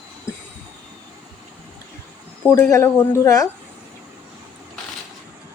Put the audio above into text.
পড়ে গেল বন্ধুরা।